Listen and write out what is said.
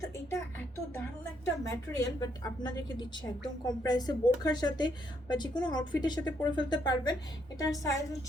তো এটা এত দারুণ একটা ম্যাটেরিয়াল, বাট আপনাদেরকে দিচ্ছে একদম কম প্রাইসে, বোরখার সাথে বা যে কোনো আউটফিটের সাথে পরে ফেলতে পারবেন। এটার সাইজ হচ্ছে।